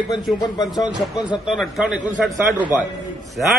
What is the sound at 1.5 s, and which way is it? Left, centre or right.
Speech, centre.